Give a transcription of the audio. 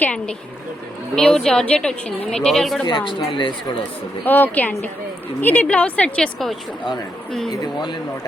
Okay అండి, pure georgette వచ్చింది, material కూడా బాగుంది. ఎక్స్ట్రా లేస్ కూడా వస్తుంది. ఓకే అండి, ఇది బ్లౌజ్ సెట్ చేసుకోవచ్చు. అవునండి, ఇది ఓన్లీ నూట